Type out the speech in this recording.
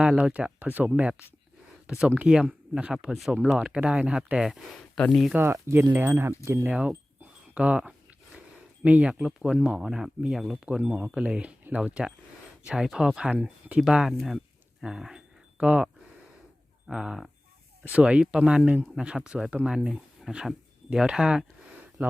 เราจะผสมแบบ ผสมเทียมนะครับ ผสมหลอดก็ได้นะครับ แต่ตอนนี้ก็เย็นแล้วนะครับ เย็นแล้ว ก็ ไม่อยากรบกวนหมอนะครับ ไม่อยากรบกวนหมอก็เลย เราจะ ใช้พ่อพันธุ์ที่บ้านนะครับ ก็ สวยประมาณหนึ่งนะครับ สวยประมาณหนึ่งนะครับ เดี๋ยวถ้า เรา